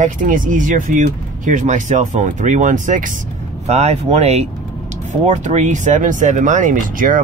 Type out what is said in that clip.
Texting is easier for you. Here's my cell phone, 316-518-4377. My name is Jeremiah.